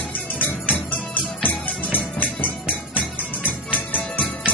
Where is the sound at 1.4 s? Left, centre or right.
Left.